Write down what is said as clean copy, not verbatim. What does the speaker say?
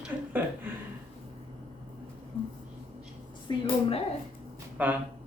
สี่หลุมแล้ว ฟัง